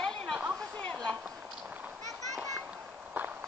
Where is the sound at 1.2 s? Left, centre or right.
Centre.